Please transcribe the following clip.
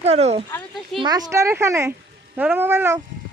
করো। মাস্টার এখানে, ধরো মোবাইল নাও।